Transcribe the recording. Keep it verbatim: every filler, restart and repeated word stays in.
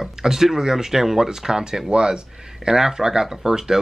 I just didn't really understand what its content was. And after I got the first dose,